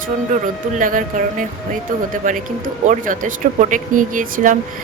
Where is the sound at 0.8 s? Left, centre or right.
Right.